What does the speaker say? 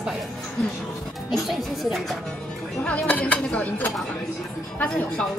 快乐。嗯。哎，所以你是吃两家吗？我还有另外一间是那个银座八方，它是有烧肉。